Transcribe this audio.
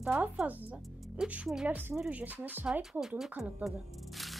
Daha fazla 3 milyar sinir hücresine sahip olduğunu kanıtladı.